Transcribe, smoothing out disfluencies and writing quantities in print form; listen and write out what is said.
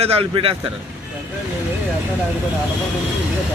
వాళ్ళు పెట్టేస్తారు. అంటే నేను.